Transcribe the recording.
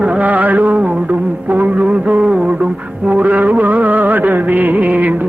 நாளோடும் பொழுதோடும் உறவாட வேண்டும்.